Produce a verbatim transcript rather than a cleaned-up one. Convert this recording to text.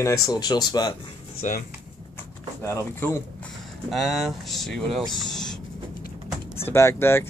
A nice little chill spot. So that'll be cool. Uh, let's see what else. It's the back deck.